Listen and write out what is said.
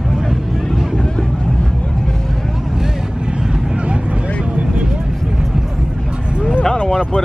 I kind of want to put